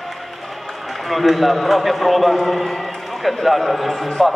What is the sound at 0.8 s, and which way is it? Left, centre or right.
A man's voice, centre.